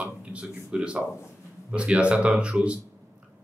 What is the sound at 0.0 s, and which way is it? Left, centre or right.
A man's voice, centre.